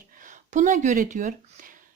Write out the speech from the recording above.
Buna göre diyor.